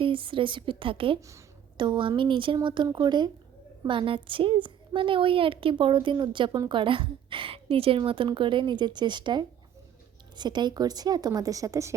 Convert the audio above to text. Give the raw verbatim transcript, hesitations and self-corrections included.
Recipe থাকে। তো আমি নিজের মতন করে বানাচ্ছি, মানে ওই আর কি বড়দিন উদযাপন করা, নিজের মতন করে নিজের চেষ্টায় সেটাই করছি আর তোমাদের সাথে।